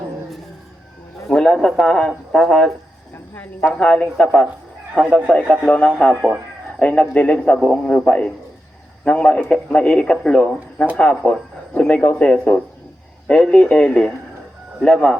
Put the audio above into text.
Mula sa tanghaling tapat hanggang sa ikatlo ng hapon ay nagdilim sa buong lupain. Nang maiikatlo ng hapon, sumigaw si Jesus, "Eli, Eli, lama